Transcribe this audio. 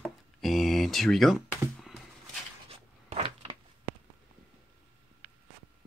And here we go.